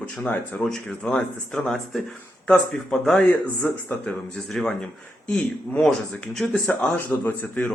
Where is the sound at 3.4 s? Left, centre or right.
Left.